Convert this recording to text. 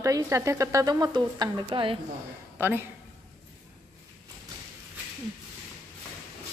Đó ít ra theo cái tao tôi mà tụ tăng được rồi. Đó này.